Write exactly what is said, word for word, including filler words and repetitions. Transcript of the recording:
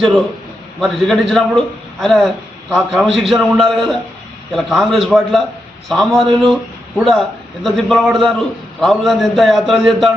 మరి టికెట్ ఇచ్చినప్పుడు ఆయన క్రమశిక్షణ ఉండాలి కదా. ఇలా కాంగ్రెస్ పార్టీలో సామాన్యులు కూడా ఎంత తిప్పలు పడతారు, రాహుల్ గాంధీ ఎంత యాత్రలు చేస్తాడు.